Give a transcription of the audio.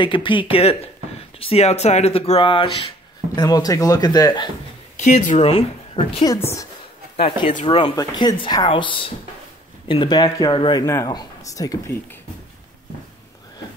Take a peek at just the outside of the garage, and we'll take a look at that kids' room, or kids, not kids' room, but kids' house in the backyard right now. Let's take a peek.